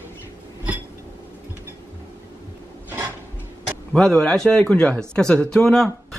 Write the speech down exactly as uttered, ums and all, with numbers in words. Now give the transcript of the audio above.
وهذا هو العشاء يكون جاهز. كبسة التونة.